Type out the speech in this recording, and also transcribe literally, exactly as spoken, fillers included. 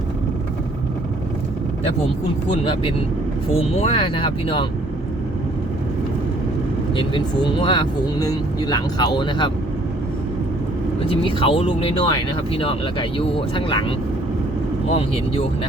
แต่ผมคุ้นๆว่าเป็นฝูงงัวนะครับ พี่น้อง เห็นเป็นฝูงงัวฝูงหนึ่งอยู่หลังเขานะครับ มันจะมีเขาลูกน้อยๆนะครับ พี่น้องแล้วก็อยู่ทั้งหลัง มองเห็นอยู่นะ